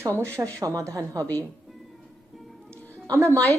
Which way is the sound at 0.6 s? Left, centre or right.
Right.